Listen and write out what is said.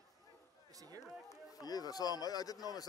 Is he here? He is. I saw him. I didn't know myself.